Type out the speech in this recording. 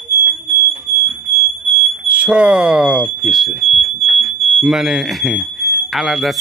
সব কিছু মানে আলাদা।